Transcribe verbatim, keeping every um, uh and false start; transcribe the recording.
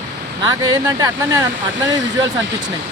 నాకు ఏంటంటే అట్లనే అట్లనే విజువల్స్ అనిపించినాయి.